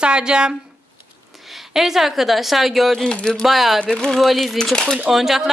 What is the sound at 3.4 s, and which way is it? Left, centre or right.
Speech, centre.